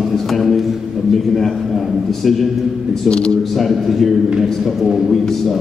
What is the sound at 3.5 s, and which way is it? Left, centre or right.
Speech, centre.